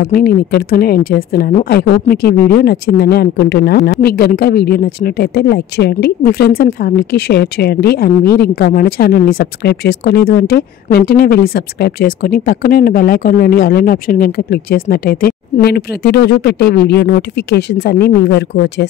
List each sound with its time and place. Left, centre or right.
0.0 s speech: left